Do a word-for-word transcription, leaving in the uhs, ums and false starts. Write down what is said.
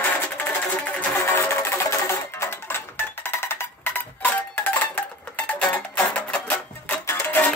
(no speech)